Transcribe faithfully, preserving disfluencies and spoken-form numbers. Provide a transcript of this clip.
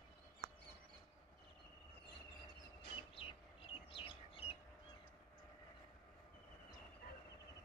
(no speech)